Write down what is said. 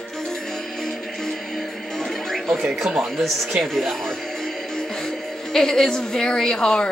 Okay, come on. This can't be that hard. It is very hard.